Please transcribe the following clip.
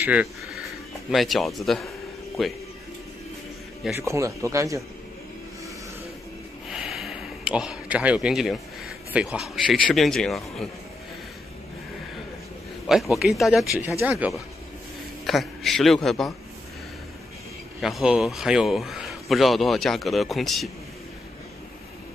是卖饺子的柜，也是空的，多干净。哦，这还有冰激凌，废话，谁吃冰激凌啊？哎，我给大家指一下价格吧，看16块8，然后还有不知道多少价格的空气。